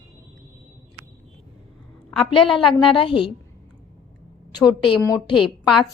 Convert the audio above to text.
आपल्याला लागणार आहे छोटे मोठे 5.